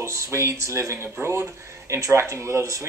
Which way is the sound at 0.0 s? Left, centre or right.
Right.